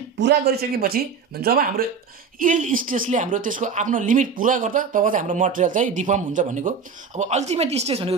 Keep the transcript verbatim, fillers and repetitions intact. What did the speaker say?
पुरा गरिसकेपछि जब हाम्रो यिल्ड स्ट्रेसले हाम्रो त्यसको आफ्नो लिमिट पुरा गर्छ, तब चाहिँ हाम्रो मटेरियल चाहिँ डिफर्म हुन्छ भनेको। अब अल्टिमेट स्ट्रेस भनेको।